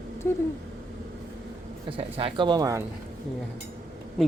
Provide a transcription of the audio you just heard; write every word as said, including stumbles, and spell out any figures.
กระแสชาร์จก็ประมาณนี่นะฮะ